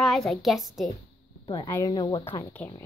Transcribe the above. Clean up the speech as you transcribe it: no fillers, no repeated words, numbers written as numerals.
I guessed it, but I don't know what kind of camera.